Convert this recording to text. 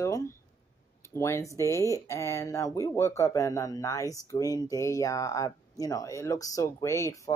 Wednesday, and we woke up in a nice green day, y'all. You know, it looks so great.